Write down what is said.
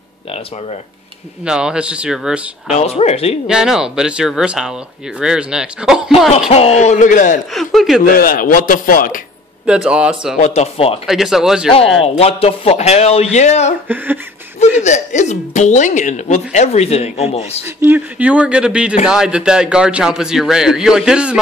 No, that's my rare. No, that's just your reverse holo. No, it's rare, see? Yeah, I know, but it's your reverse holo. Your rare is next. Oh my god! Oh, look at that. Look at that. Look at that. What the fuck? That's awesome. What the fuck? I guess that was your rare. Oh, what the fuck? Hell yeah! Look at that. It's blinging with everything, almost. You weren't going to be denied that that Garchomp was your rare. You're like, this is my